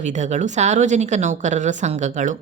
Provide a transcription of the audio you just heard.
ವಿಧಗಳು, ಸಾರ್ವಜನಿಕ ನೌಕರರ ಸಂಘಗಳು.